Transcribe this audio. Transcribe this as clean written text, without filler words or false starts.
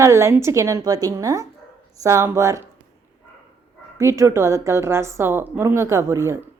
லஞ்சுக்கு என்னென்னு பார்த்தீங்கன்னா சாம்பார், பீட்ரூட் வதக்கல், ரசம், முருங்கைக்காய் பொரியல்.